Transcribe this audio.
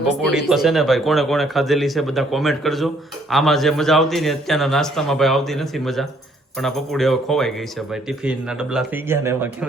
પપોડી તો છે ને ભાઈ, કોણે કોણે ખાધેલી છે બધા કોમેન્ટ કરજો. આમાં જે મજા આવતી ને અત્યારના નાસ્તામાં ભાઈ આવતી નથી મજા. પણ આ પપોડી હવે ખોવાઈ ગઈ છે ભાઈ, ટિફિનના ડબલા થઈ ગયા ને એમાં.